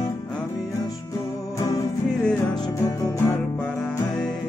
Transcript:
আমি আসবো, ফিরে আসবো তোমার পাড়ায়।